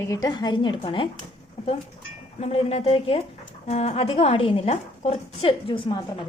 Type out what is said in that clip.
കഴുകിയിട്ട് അരിഞ്ഞെടുക്കണേ. അപ്പം നമ്മൾ ഇതിനകത്തേക്ക് അധികം ആഡ് ചെയ്യുന്നില്ല, കുറച്ച് ജ്യൂസ് മാത്രം മതി.